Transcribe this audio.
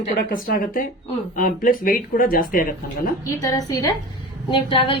ಕೂಡ ಕಷ್ಟ ಆಗುತ್ತೆ, ಪ್ಲಸ್ ವೆಯ್ಟ್ ಕೂಡ ಜಾಸ್ತಿ ಆಗುತ್ತೆ ನಮ್ಗೆಲ್ಲ. ಈ ತರ ಸೀರೆ ನೀವು ಟ್ರಾವೆಲ್.